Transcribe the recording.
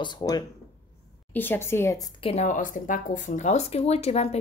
Raushole. Ich habe sie jetzt genau aus dem Backofen rausgeholt. Die waren bei